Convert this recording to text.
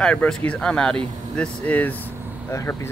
Alright, broskies, I'm outie. This is a herpes.